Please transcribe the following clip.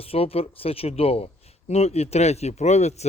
Супер, все чудово. Ну і третій провід — це.